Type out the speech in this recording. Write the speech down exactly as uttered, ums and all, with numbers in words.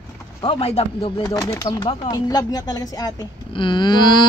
Oh, may doble-doble pang baga. In love nga talaga si ate. Mm.